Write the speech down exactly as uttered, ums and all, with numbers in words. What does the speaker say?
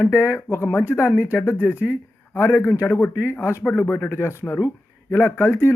అంటే ఒక మంచిదాన్ని చెడ్డది చేసి ఆరోగ్యం చెడగొట్టి హాస్పిటల్కి పోయేటట్టు చేస్తున్నారు. ఇలా కల్తీ.